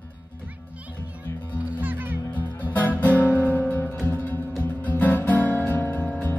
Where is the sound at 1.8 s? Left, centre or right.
Right.